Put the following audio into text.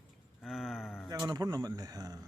Jangan pun no le.